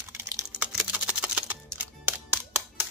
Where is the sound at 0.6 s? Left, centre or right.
Centre.